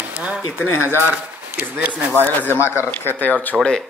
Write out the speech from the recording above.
इतने हजार इस देश ने वायरस जमा कर रखे थे और छोड़े।